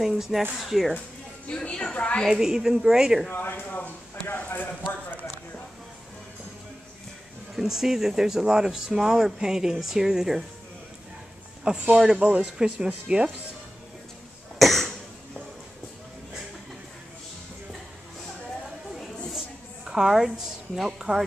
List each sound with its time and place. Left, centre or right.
0.0 s speech: centre
1.6 s a woman's voice: centre
2.2 s speech: centre
3.4 s speech: left
7.5 s speech: centre
11.7 s speech: right
12.5 s speech: centre
14.6 s cough: centre
19.8 s speech: centre